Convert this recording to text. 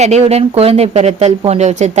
எடையுடன் குழந்தை பிறத்தல் போன்றவற்றை.